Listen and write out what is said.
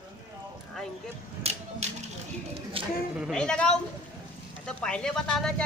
हाँ, इनके नहीं लगाओ तो पहले बताना चाहिए।